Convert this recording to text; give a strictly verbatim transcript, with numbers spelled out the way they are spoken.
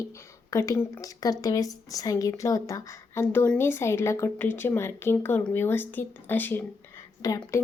Cutting करते वेळेस सांगितलं होता. आणि दोन्ही साईडला कटोरीचे मार्किंग करून व्यवस्थित अशी ड्राफ्टिंग.